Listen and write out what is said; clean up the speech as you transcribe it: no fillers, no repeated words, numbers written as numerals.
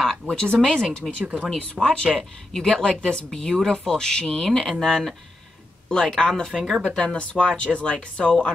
Which is amazing to me too, because when you swatch it, you get like this beautiful sheen and then like on the finger, but then the swatch is like so